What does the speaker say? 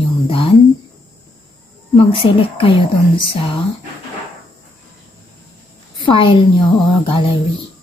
Yung done. Mag-select kayo dun sa file nyo or gallery.